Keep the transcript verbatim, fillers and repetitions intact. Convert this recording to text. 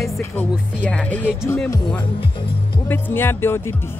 Bicycle wɔ fie a, ɛyɛ adwuma mua. Wobɛtumi abuild bi.